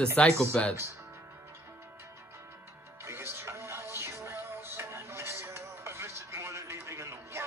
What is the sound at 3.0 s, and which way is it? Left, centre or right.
Music, right.